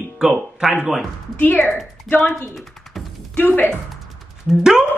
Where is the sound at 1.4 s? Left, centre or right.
Left.